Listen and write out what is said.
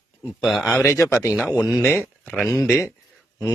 இப்போ ஆவரேஜாக பார்த்தீங்கன்னா 1, 2,